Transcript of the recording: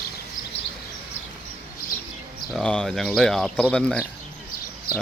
ഞങ്ങളുടെ യാത്ര തന്നെ.